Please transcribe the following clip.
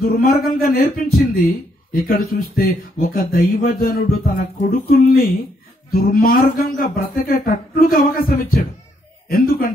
దుర్మార్గంగా నేర్పించింది. ఇక్కడ చూస్తే ఒక దైవజనుడు తన కొడుకుల్ని దుర్మార్గంగా బ్రతకేటట్లుగా అవకాశం ఇచ్చాడు. ఎందుకంటే